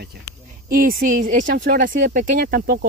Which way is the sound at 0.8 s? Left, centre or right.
Right.